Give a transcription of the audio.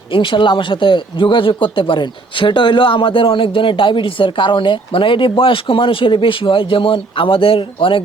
ইনশাল্লাহ আমার সাথে যোগাযোগ করতে পারেন। সেটা হইলো আমাদের অনেকজনের ডায়াবেটিসের কারণে, মানে এটি বয়স্ক মানুষের বেশি হয়, যেমন আমাদের অনেক।